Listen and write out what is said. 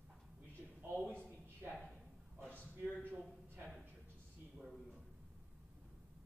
We should always be checking our spiritual temperature to see where we are.